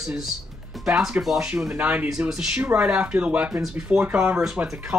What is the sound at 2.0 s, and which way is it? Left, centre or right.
Speech, centre.